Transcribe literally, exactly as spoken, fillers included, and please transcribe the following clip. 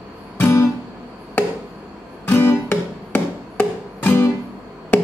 (no speech)